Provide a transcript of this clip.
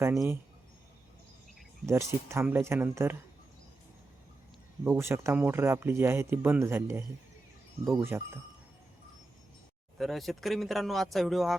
ठिकाणी जर्शी थांबल्याच्या नंतर बघू शकता, मोटर आपली जी आहे ती बंद झाली आहे, बघू शकता. तर शेतकरी मित्रांनो, आजचा व्हिडिओ हा.